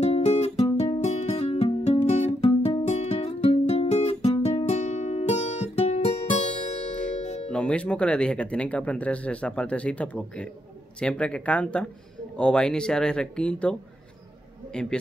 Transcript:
Lo mismo que le dije, que tienen que aprenderse esa partecita porque siempre que canta o va a iniciar el requinto, empieza.